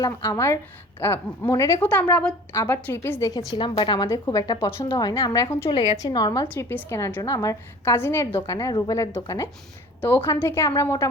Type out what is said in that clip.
আমার মনে রেখো তো আমরা আবার আবার থ্রি পিস দেখেছিলাম, বাট আমাদের খুব একটা পছন্দ হয় না। আমরা এখন চলে গেছি normal three piece কেনার জন্য আমার কাজিনের দোকানে, রুবেলের দোকানে। তো ওখান থেকে আমরা মোটামুটি।